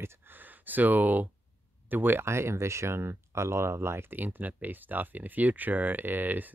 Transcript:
So the way I envision a lot of like the internet-based stuff in the future is